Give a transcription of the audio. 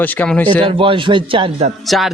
বয়স কেমন হয়েছে? এটার বয়স ভাই 4 দাঁত। 4।